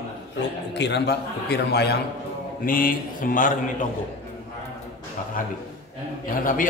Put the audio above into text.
Ukiran Pak, ukiran wayang. Ini Semar, ini Togog. Pak Hadi. Ya, tapi